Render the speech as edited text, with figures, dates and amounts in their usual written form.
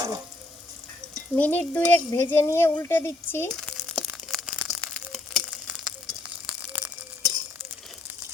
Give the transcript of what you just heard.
Minute দুয়েক ভেজে নিয়ে উল্টে দিচ্ছি।